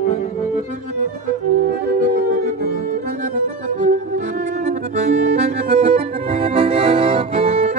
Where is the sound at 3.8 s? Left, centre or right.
Centre.